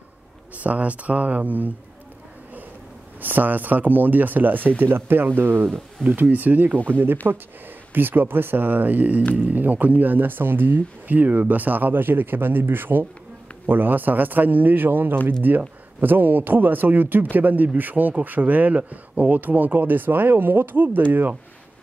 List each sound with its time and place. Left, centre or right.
0.6 s speech: right
3.2 s speech: right
6.0 s speech: right